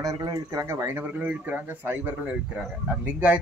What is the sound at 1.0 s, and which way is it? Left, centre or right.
Speech, right.